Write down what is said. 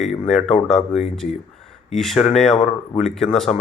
നേട്ടമുണ്ടാക്കുകയും ചെയ്യും. ഈശ്വരനെ അവർ വിളിക്കുന്ന സമയത്ത്.